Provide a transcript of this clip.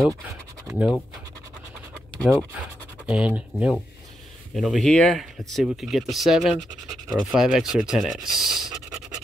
Nope, nope, nope, and no. And over here, let's see if we could get the 7 or a 5X or a 10X.